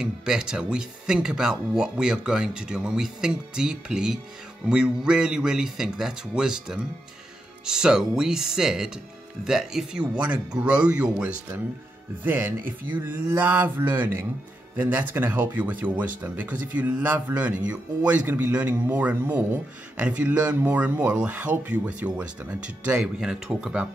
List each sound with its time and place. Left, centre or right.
0.0 s speech: centre
12.3 s speech: right; by 23.9 s centre